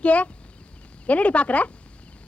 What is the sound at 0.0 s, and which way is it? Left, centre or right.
Speech, left.